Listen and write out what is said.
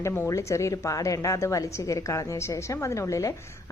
അതിന്റെ മുകളിൽ ചെറിയൊരു പാടയുണ്ട്, അത് വലിച്ചു കയറി കളഞ്ഞ ശേഷം അതിനുള്ളിൽ